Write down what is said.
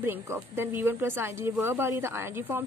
Brink of. Then V1 plus ing, verb آ رہی ہے تاں ing form.